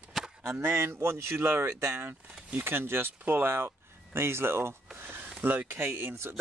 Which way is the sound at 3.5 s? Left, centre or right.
Right.